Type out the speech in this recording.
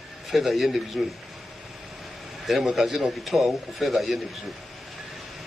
Fedha iende vizuri. Yaani mweka hazina ukitoa huku fedha iende vizuri.